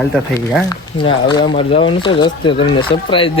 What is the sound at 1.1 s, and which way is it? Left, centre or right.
Speech, centre.